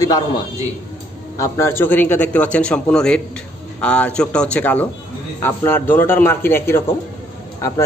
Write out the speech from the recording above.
বারোমা। জি। আপনার চোখের রিংটা দেখতে পাচ্ছেন সম্পূর্ণ রেড, আর চোখটা হচ্ছে কালো। আপনার দোনোটার মার্কিন একই রকম। আপনার।